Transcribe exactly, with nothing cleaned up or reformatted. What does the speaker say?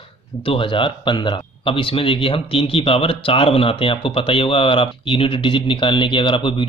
दो हज़ार पंद्रह। अब इसमें देखिए हम तीन की पावर चार बनाते हैं, आपको पता ही होगा अगर आप यूनिट डिजिट निकालने की अगर आपको वीडियो।